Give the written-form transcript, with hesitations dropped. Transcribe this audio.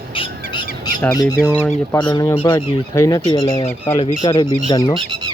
આ બે ભેહું જે પાડો અહીંયા ભાજી થઈ નથી, એટલે કાલે વિચારે બીજદાનનો.